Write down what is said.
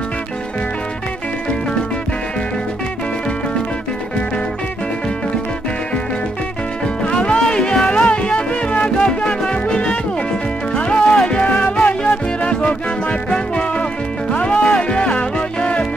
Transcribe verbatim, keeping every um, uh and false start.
Aloye, aloye, bira goga my William. Aloye, aloye, bira goga my Pemo. Aloye, aloye.